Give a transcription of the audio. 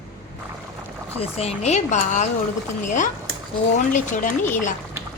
చూసేయండి, బాగా ఉడుకుతుంది కదా. ఓన్లీ చూడండి ఇలా.